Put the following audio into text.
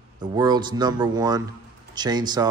The world's number one chainsaw.